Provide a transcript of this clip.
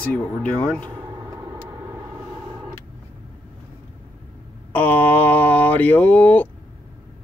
See what we're doing. Audio.